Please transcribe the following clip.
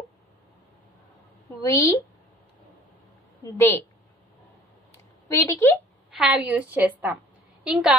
We, they, వీటికి have use చేస్తాం. ఇంకా.